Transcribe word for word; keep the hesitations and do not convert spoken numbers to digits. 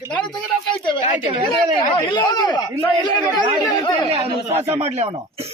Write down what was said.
ನಾಳೆ ತೆಗೆ ನಾವು ಕಾಯ್ತೇವೆ. ಇಲ್ಲ, ಇಲ್ಲ, ಇಲ್ಲ, ಇಲ್ಲ, ಇಲ್ಲ, ಇಲ್ಲ. ಉಪವಾಸ ಮಾಡ್ಲಿ ಅವನು.